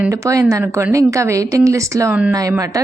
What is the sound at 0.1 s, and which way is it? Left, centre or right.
A woman's voice, right.